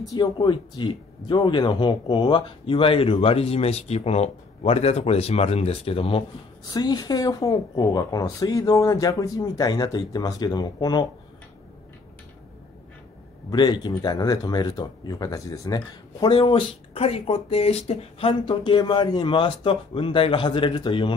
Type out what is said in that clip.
横一、上下の方向はいわゆる割り締め式、この割れたところで閉まるんですけども、水平方向がこの水道の蛇口みたいなと言ってますけども、このブレーキみたいなので止めるという形ですね。これをしっかり固定して反時計回りに回すと雲台が外れるというもの。